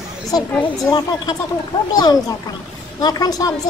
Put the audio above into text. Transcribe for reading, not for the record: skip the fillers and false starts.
সে গরু জিরাফের খাঁচা কিন্তু খুবই এনজয় করে। এখন সে আর।